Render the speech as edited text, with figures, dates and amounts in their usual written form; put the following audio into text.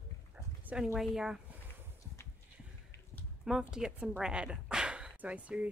So anyway, yeah, I'm off to get some bread. So I